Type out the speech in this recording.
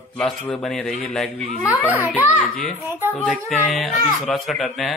Last तक बने रहिए, लाइक भी कीजिए, कमेंट भी कीजिए। तो देखते हैं अभी स्वराज का टर्न है।